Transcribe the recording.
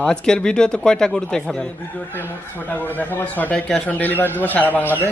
আজকের ভিডিওতে কয়টা গরু দেখাবেন? ভিডিওতে মোট 6টা গরু দেখাবো, 6টায় cash on delivery দেবো সারা বাংলাদেশ।